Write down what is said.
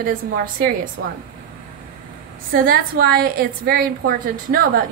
It is a more serious one. So that's why it's very important to know about